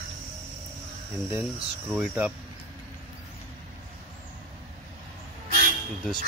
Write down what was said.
And then screw it up to this